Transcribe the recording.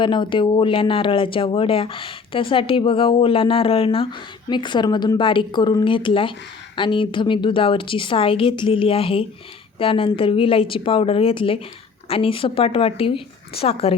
बनवते ओल्या नारळाच्या वड्या. त्यासाठी बघा, ओला नारळ ना मिक्सरमधून बारीक करून घेतला आहे आणि इथं मी दुधावरची साय घेतलेली आहे. त्यानंतर विलायची पावडर घेतले आणि सपाट वाटी साखर.